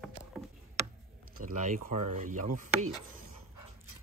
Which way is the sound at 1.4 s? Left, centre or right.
Right.